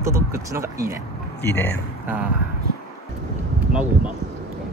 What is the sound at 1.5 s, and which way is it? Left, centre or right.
Speech, left.